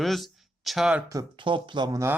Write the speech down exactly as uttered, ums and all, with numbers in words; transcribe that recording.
Çarpıp toplamına.